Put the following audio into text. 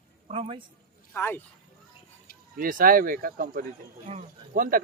प्रमेश. काय? हे साहेब आहे का कंपनीचे? कोणता?